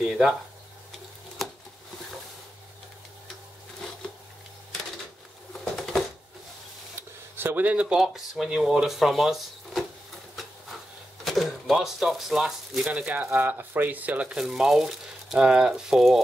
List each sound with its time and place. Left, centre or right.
0.0 s speech: centre
1.4 s a sound: centre
5.5 s a sound: centre
7.3 s speech: right; by 9.8 s centre
11.2 s speech: centre
13.0 s speech: right; by 16.2 s centre